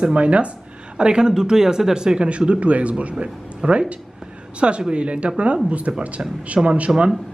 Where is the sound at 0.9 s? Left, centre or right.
Right.